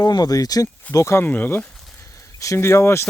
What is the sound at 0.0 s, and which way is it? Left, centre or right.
Speech, left.